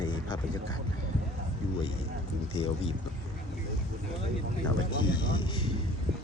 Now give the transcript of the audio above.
ภาพบรรยากาศ อยู่ไอ้กรุงเทลอาวีฟเนาะ ณ วันที่